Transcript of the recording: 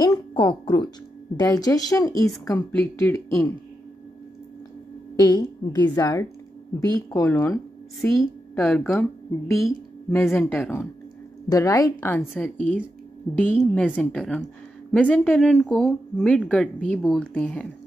In cockroach, digestion is completed in A. Gizzard, B. Colon, C. Tergum, D. Mesenteron. The right answer is D. Mesenteron. Mesenteron को midgut भी बोलते हैं।